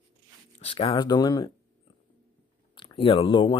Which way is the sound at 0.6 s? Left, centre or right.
Left.